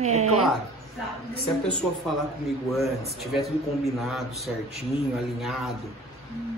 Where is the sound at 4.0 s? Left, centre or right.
Centre.